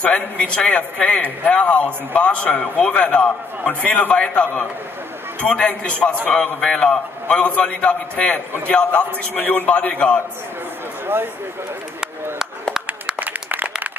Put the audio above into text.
Zu enden wie JFK, Herrhausen, Barschel, Rohwedder und viele weitere. Tut endlich was für eure Wähler, eure Solidarität und ihr habt 80 Millionen Bodyguards.